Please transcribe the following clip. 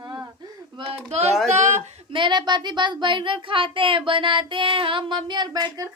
दोस्तों, मेरे पति बस बैठकर खाते हैं, बनाते हैं हम मम्मी और बैठकर।